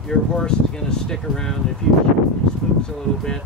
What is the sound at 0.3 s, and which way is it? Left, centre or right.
Speech, centre.